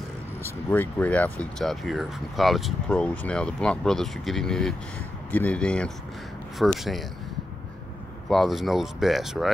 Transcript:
Some great, great athletes out here from college to the pros. Now the Blount brothers are getting it in firsthand. Fathers knows best, right?